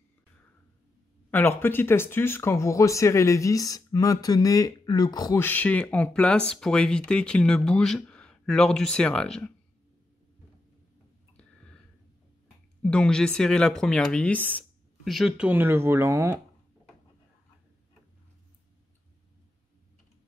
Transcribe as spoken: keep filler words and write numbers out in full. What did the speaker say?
Alors petite astuce, quand vous resserrez les vis, maintenez le crochet en place pour éviter qu'il ne bouge lors du serrage. Donc j'ai serré la première vis, je tourne le volant.